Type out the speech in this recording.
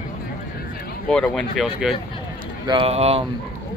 Boy, the wind feels good. The